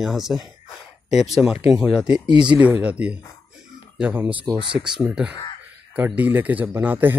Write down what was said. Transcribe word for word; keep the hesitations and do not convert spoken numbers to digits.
यहाँ से टेप से मार्किंग हो जाती है, ईजिली हो जाती है। जब हम उसको सिक्स मीटर का डी लेके जब बनाते हैं।